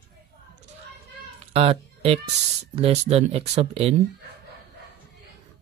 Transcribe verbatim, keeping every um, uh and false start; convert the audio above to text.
At x less than x sub n.